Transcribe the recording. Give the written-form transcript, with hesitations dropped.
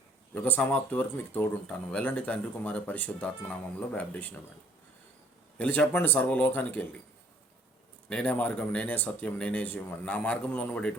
యుగ సమాప్తి వరకు మీకు తోడుంటాను. వెళ్ళండి, తండ్రి, కుమార, పరిశుద్ధాత్మ నామంలో బ్యాప్టిజం ఇవ్వండి. వెళ్ళి చెప్పండి సర్వలోకానికి వెళ్ళి, నేనే మార్గం, నేనే సత్యం, నేనే జీవం. నా మార్గంలో ఉన్నవాడు.